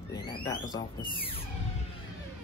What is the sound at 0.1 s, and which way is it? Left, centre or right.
Speech, centre.